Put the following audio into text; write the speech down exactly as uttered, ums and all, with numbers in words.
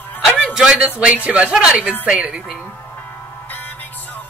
I've enjoyed this way too much. I'm not even saying anything.